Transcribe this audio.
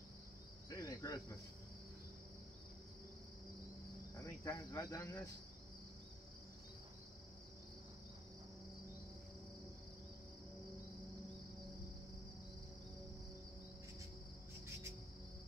Speaking of Christmas, how many times have I done this?